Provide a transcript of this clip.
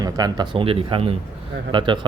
กับการตัดส่งเรียนอีกครั้งหนึ่ง เราจะ